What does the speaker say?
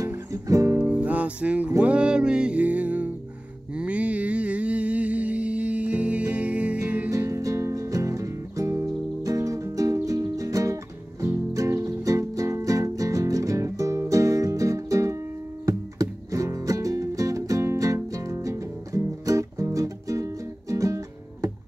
Nothing's worrying me.